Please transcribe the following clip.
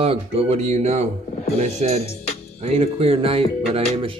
But what do you know? When I said, I ain't a queer knight, but I am a